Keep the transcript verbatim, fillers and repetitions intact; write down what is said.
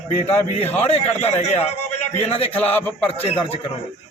بیٹا وی ہاڑے کڈھدا رہ گیا وی ایہناں دے خلاف پرچے درج کرو۔